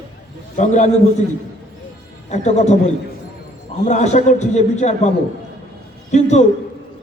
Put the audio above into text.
সংগ্রামী উপস্থিতি, একটা কথা বলি, আমরা আশা করছি যে বিচার পাবো, কিন্তু।